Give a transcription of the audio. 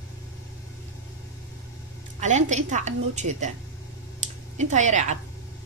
Caleenta intaa cad ma ujeedaa? Intaa yaree cad.